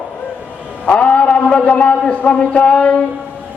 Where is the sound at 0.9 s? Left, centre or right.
Left.